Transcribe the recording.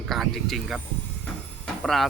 การจริง ๆ ครับ ปรา